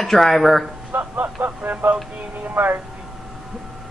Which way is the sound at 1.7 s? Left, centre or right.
Right.